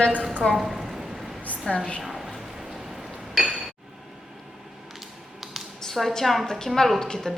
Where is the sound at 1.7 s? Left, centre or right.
Left.